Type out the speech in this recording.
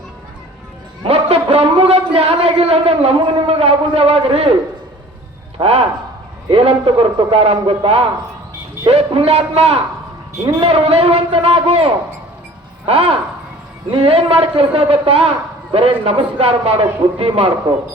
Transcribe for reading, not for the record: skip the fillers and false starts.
ಮತ್ತು ಬ್ರಹ್ಮಗ ಜ್ಞಾನ ಆಗಿಲ್ಲ ಅಂದ್ರೆ ನಮಗ ನಿಮಗ ಆಗುದು ಯಾವಾಗ್ರಿ? ಏನಂತ ಗುರು ತುಕಾರಾಮ್ ಗೊತ್ತಾ? ಏ ಪುಣ್ಯಾತ್ಮ, ನಿನ್ನ ಹೃದಯವಂತನಾಗು. ನೀ ಏನ್ ಮಾಡಿ ಕೆಲಸ ಗೊತ್ತಾ? ಬರೇ ನಮಸ್ಕಾರ ಮಾಡೋ ಬುದ್ಧಿ ಮಾಡ್ಕೋ.